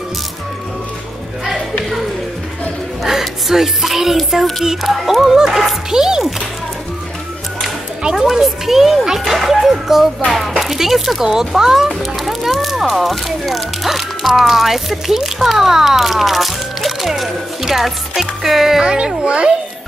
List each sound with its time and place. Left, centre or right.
1.4 s a sound: centre
3.0 s music: centre
4.3 s a child's voice: centre
8.0 s a child's voice: centre
18.9 s a child's voice: right